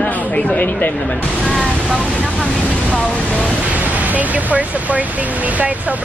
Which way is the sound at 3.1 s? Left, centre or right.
Left.